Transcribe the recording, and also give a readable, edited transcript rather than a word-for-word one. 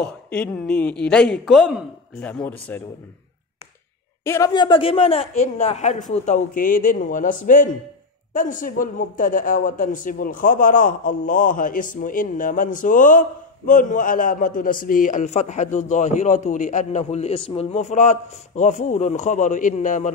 Inni ilaikum lamursalun. I'rabnya bagaimana? Inna harfu taukidin wa nasbin. Tansibul mubtada'a wa tansibul khabara. Allah ismu inna mansubun wa alamatu nasbihi al-fathatu dhahiratu li'annahu al-ismul mufrad. Ghafurun khabaru inna.